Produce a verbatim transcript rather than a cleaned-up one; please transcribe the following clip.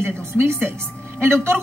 De dos mil seis, el doctor.